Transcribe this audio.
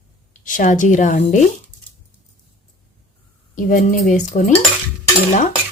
షాజీరా అండి. ఇవన్నీ వేసుకొని ఇలా.